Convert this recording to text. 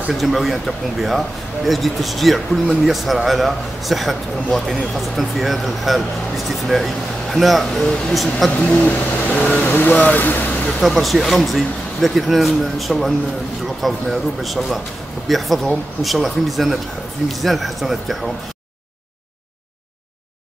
الجمعوية أن تقوم بها لأجل تشجيع كل من يسهر على صحة المواطنين، خاصة في هذا الحال الاستثنائي. احنا واش نقدموا هو يعتبر شيء رمزي، لكن احنا ان شاء الله ندعو خاوتنا هذو باش ان شاء الله ربي يحفظهم، وان شاء الله في ميزان الحسنات تاعهم.